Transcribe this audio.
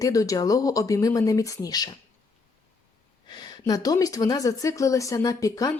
До діалогу "Обійми мене міцніше". Натомість вона зациклилася на пікантній.